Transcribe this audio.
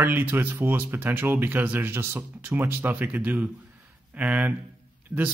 to its fullest potential because there's just too much stuff it could do. And this